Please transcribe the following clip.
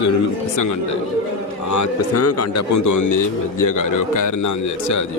ഒരു പ്രസംഗം ഉണ്ടായിരുന്നു. ആ പ്രസംഗം കണ്ടപ്പം തോന്നി വലിയ കരക്കാരനാന്ന് വിചാരിച്ചാൽ മതി.